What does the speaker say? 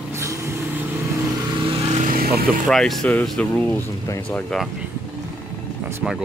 Of the prices, the rules, and things like that. That's my goal.